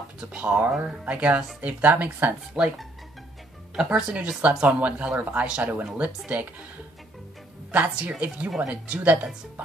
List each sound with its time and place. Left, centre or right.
0.2 s speech: centre
0.7 s speech: centre
1.0 s speech: right
3.7 s speech: centre
7.7 s speech: right